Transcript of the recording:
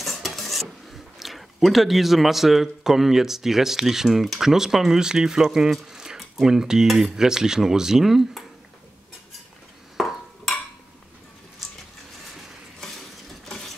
Unter diese Masse kommen jetzt die restlichen Knuspermüsli-Flocken und die restlichen Rosinen.